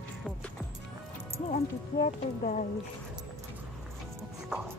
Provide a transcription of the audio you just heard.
Shoot. May amphitheater, guys. Let's go.